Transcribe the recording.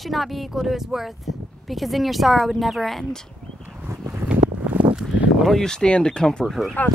Should not be equal to his worth, because then your sorrow would never end. Why don't you stand to comfort her?